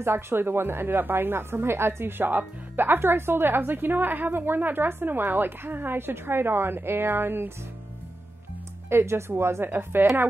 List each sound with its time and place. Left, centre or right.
0.0 s speech: right
8.8 s speech: right